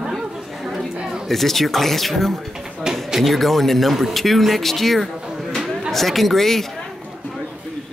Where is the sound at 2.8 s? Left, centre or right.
Centre.